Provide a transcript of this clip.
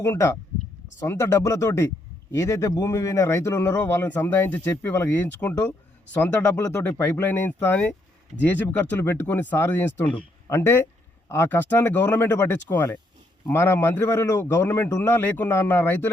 గుంట సొంత డబ్బులతోటి ఏదైతే భూమి పోయిన రైతులు ఉన్నారో వాళ్ళని సముదాయించి చెప్పి వాళ్ళకి చేయించుకుంటూ సొంత డబ్బులతోటి పైప్ లైన్ వేయిస్తా అని జేసీబీ ఖర్చులు పెట్టుకొని సారు చేయిస్తుండు. అంటే ఆ కష్టాన్ని గవర్నమెంట్ పట్టించుకోవాలి. మన మంత్రివర్యులు గవర్నమెంట్ ఉన్నా లేకున్నా అన్న రైతుల.